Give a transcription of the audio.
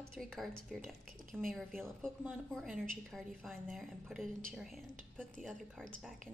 Top 3 cards of your deck. You may reveal a Pokemon or energy card you find there and put it into your hand. Put the other cards back in.